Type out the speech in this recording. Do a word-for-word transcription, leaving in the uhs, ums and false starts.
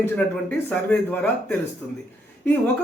Survey ద్వారా తెలుస్తుంది. ఈ ఒక.